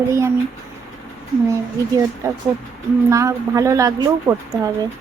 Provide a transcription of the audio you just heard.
আমি মানে ভিডিওটা না ভালো লাগলেও করতে হবে।